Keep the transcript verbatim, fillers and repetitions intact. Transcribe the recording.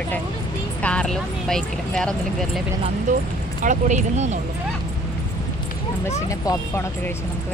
കാറിലും ബൈക്കിലും വേറെ ഒന്നിലും കയറില്ല. പിന്നെ നന്ദു അവളെ കൂടെ ഇരുന്നു എന്നുള്ളൂ. നമ്മൾ പിന്നെ പോപ്കോണൊക്കെ കഴിച്ച് നമുക്ക്.